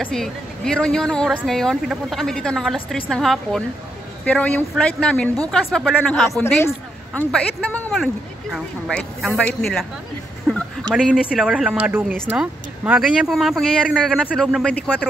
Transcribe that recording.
Kasi biro nyo anong oras ngayon, pinapunta kami dito ng alas 3 ng hapon. Pero yung flight namin bukas pa pala ng hapon din. Ang bait na mga walang... Oh, ang bait nila. Malinis sila, wala lang mga dungis, no? Mga ganyan po mga pangyayaring nagaganap sa loob ng 24